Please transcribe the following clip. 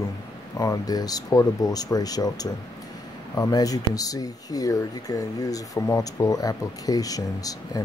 On this portable spray shelter. As you can see here, you can use it for multiple applications and